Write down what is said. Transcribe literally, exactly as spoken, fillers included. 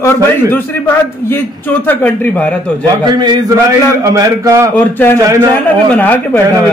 और भाई दूसरी बात, ये चौथा कंट्री भारत हो जाएगा। वाकई में इजराइल, मतलब अमेरिका और चाइना, चाइना, चाइना भी बना के बैठा।